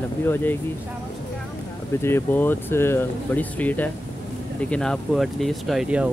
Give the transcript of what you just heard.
लंबी हो जाएगी। अभी तो ये बहुत बड़ी स्ट्रीट है, लेकिन आपको at least idea.